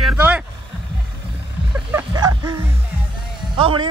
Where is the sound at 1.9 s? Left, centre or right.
Centre.